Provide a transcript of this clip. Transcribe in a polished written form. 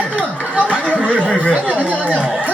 아니, 왜? 아니야.